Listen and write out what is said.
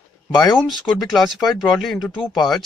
Biomes could be classified broadly into two parts.